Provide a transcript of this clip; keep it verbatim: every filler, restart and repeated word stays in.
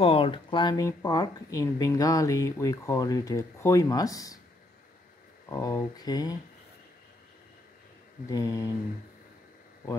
Called climbing perch. In Bengali we call it a koi mas. Okay, then.